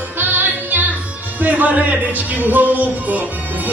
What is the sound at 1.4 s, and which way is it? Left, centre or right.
Speech, right.